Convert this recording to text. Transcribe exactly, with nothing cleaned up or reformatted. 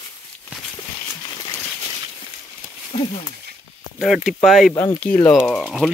thirty-five ang kilo. Huli.